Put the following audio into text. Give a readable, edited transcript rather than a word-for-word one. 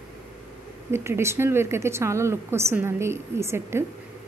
మీ traditional వేర్కి అయితే చాలా లుక్ వస్తుందండి ఈ సెట్.